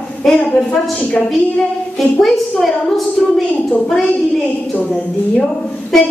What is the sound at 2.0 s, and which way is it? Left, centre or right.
A woman's voice, centre.